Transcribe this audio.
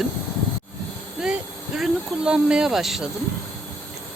Ve ürünü kullanmaya başladım.